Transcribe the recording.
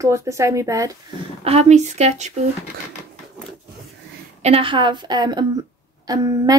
Drawers beside my bed. I have my sketchbook, and I have a